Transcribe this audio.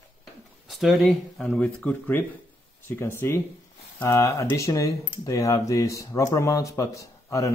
Sturdy and with good grip, as you can see. Additionally, they have these rubber mounts, but I don't